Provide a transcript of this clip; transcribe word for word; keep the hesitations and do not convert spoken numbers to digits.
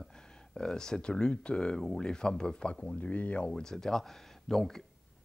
euh, cette lutte où les femmes ne peuvent pas conduire, ou et cetera. Donc,